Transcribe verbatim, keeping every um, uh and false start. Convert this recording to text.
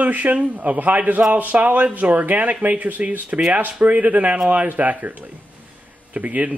Solution of high dissolved solids or organic matrices to be aspirated and analyzed accurately. To begin